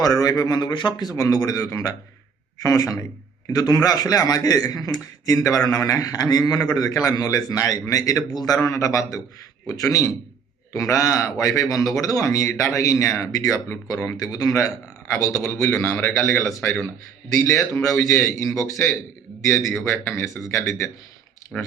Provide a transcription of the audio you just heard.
ঘরের ওয়াইফাই বন্ধ করে সব কিছু বন্ধ করে দেবো তোমরা, সমস্যা নাই। কিন্তু তোমরা আসলে আমাকে চিনতে পারো না, মানে আমি মনে করি যে খেলার নলেজ নাই, মানে এটা ভুল ধারণাটা বাদ দেও, বুঝছো নি? তোমরা ওয়াইফাই বন্ধ করে দেবো, আমি ডাটা কিনে ভিডিও আপলোড করবো, তবু তোমরা আবল তাবল বললো না, আমরা গালি গালাজ পাইরো না। দিলে তোমরা ওই যে ইনবক্সে দিয়ে দিও একটা মেসেজ গালি দিয়ে।